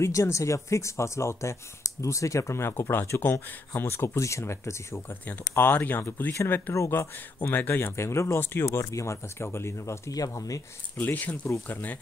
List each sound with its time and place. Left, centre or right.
0.0 s speech: left
10.3 s speech: left
11.0 s speech: left
11.4 s speech: left
11.7 s speech: left